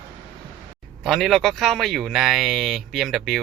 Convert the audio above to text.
ตอนนี้เราก็เข้ามาอยู่ใน BMW.